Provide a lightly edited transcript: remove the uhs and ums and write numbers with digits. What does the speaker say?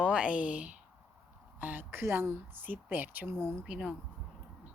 ไอ้เครื่อง 18 ชั่วโมงพี่น้อง